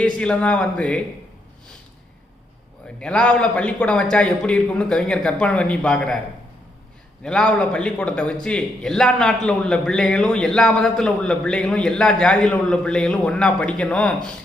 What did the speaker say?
கடைசியில் தான் வந்து நிலாவில் பள்ளிக்கூடம் வச்சா எப்படி இருக்கும்னு கவிஞர் கற்பனை பண்ணி பார்க்குறாரு. நிலாவில் பள்ளிக்கூடத்தை வச்சு எல்லா நாட்டில் உள்ள பிள்ளைகளும், எல்லா மதத்தில் உள்ள பிள்ளைகளும், எல்லா ஜாதியில் உள்ள பிள்ளைகளும் ஒன்றா படிக்கணும்.